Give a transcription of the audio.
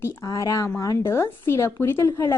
6ஆம் ஆண்டு சில புரிதல்களை.